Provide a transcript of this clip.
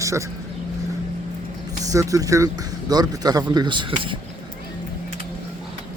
Arkadaşlar, size Türkiye'nin dört bir tarafını gösterdik.